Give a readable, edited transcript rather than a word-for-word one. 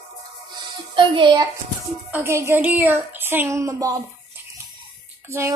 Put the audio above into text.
Okay, go do your thing, Bob. Because I